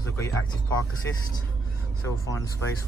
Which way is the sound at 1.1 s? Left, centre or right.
Centre.